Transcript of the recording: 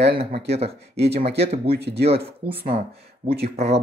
Реальных макетах. И эти макеты будете делать вкусно, будете их прорабатывать.